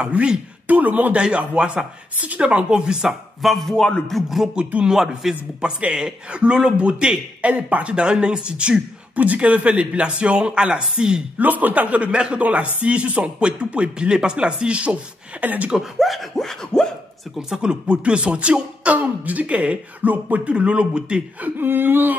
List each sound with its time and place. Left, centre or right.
0.0 s a man's voice: centre
3.4 s speech: centre
4.6 s speech: centre
4.9 s a man's voice: centre
5.3 s a man's voice: centre
7.9 s a man's voice: centre
11.3 s speech: right
15.7 s speech: centre
17.4 s speech: centre
21.4 s speech: right